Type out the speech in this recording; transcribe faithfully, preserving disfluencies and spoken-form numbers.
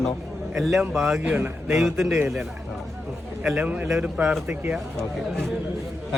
എല്ലാം ഭാഗ്യമാണ്, ദൈവത്തിന്റെ കയ്യിലാണ് എല്ലാം. എല്ലാവരും പ്രാർത്ഥിക്കുക. ഓക്കെ.